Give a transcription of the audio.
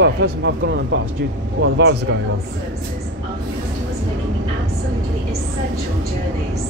Well, first time I've gone on a bus due while the virus is going on. Services are for customers making absolutely essential journeys.